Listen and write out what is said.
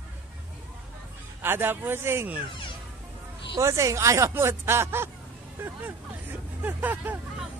Ada pusing. Pusing, ayo muta.